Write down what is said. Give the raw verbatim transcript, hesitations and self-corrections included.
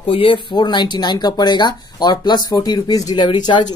आपको ये four ninety nine का पड़ेगा और plus forty rupees delivery charge।